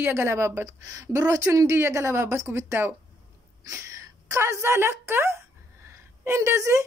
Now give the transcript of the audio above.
እየገለባበጥኩ፣ ብሮቹን እንዲህ እየገለባበጥኩ ብታዩ፣ ከዛ ለካ እንደዚህ።